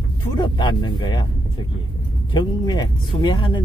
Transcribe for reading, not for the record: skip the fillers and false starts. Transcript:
두릅 땄는 거야. 저기 경매 수매하는.